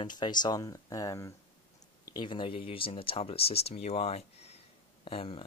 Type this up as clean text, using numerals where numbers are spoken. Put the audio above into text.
Interface on, even though you're using the tablet system UI.